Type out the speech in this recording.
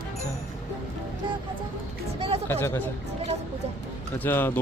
가자. 가자. 집에 가서 가자, 가자. 집에 가서 보자. 가자.